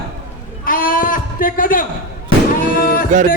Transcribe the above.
आस्ते कदम. गर्दी.